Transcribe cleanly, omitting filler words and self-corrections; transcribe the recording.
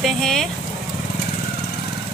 हैं।